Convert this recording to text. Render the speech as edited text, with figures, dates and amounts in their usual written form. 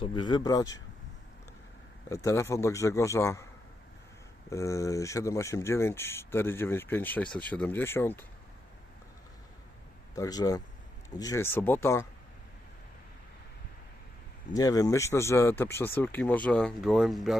Sobie wybrać. Telefon do Grzegorza 789 495 670. Także dzisiaj jest sobota. Nie wiem, myślę, że te przesyłki może gołębia.